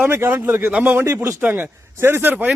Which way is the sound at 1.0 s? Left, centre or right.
Right.